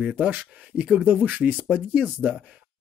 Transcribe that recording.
Этаж, и когда вышли из подъезда,